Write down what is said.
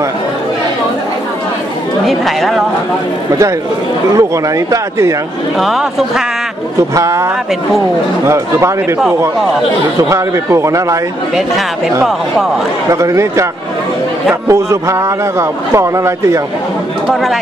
อะ มีไผ่แล้วเหรอ บ่ใจ้ ลูกของนายอินต๊ะจื้อหยัง อ๋อ สุภา สุภา สุภาเป๋นปู่ เออ สุภานี่เป๋นปู่ของ สุภานี่เป๋นปู่ของน้าไล เป๋นค่ะ เป๋นป้อของป้อ แล้วก็ทีนี้จากปู่สุภาแล้วก็ป้อน้าไลจื้อหยัง ป้อน้าไล